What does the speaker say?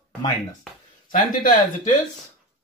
Minus sin theta as it is.